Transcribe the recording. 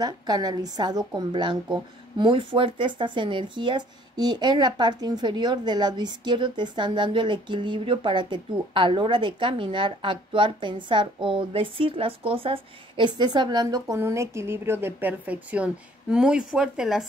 Canalizado con blanco. Muy fuerte estas energías, y en la parte inferior del lado izquierdo te están dando el equilibrio para que tú a la hora de caminar, actuar, pensar o decir las cosas, estés hablando con un equilibrio de perfección. Muy fuerte las